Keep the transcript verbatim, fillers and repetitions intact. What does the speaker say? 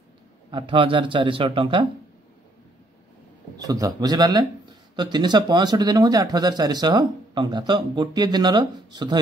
ଆଠ ହଜାର ଚାରିଶହ ଟଙ୍କା ସୁଧ। ବୁଝିପାରିଲେ ତ? ତିନିଶହ ପଞ୍ଚଷଠି ଦିନ ହେଉଛି ଆଠ ହଜାର ଚାରିଶହ ଟଙ୍କା। ତ ଗୋଟିଏ ଦିନର ସୁଧ।